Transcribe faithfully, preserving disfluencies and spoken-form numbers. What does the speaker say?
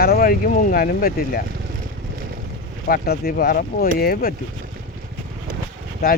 വേറെ വഴിക്ക് മുങ്ങാനും പറ്റില്ല. പട്ടത്തിപ്പാറ പോയേ പറ്റൂ.